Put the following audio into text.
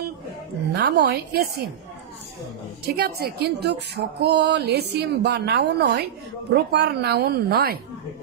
নামই এসিম, ঠিক আছে, কিন্তু সকল এসিম বা নাউনই প্রপার নাউন নয়।